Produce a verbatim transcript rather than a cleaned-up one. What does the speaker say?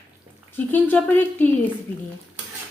Chicken চাপের একটি recipe নিয়ে।